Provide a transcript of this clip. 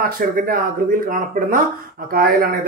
അക്ഷരത്തിന്റെ ആകൃതിയിൽ കാണപ്പെടുന്ന കായലാണ്.